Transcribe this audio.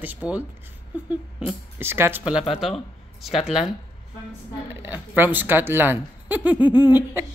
Fold. Scotch pala pa to? Scotland? From Scotland. From Scotland.